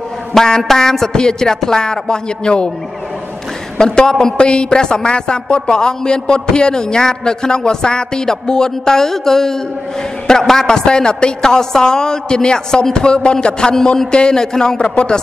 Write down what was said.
បានតាមសទ្ធាជ្រះថ្លារបស់ញាតិញោម។ បន្ទាប់អំពីព្រះសម្មាសម្ពុទ្ធព្រះអង្គមានពុទ្ធានុញ្ញាតនៅក្នុងវស្សាទី14ទៅ គឺព្រះបាទបសេនតិកោសលជាអ្នកសុំធ្វើបុណ្យកឋិនមុនគេនៅក្នុងព្រះពុទ្ធ។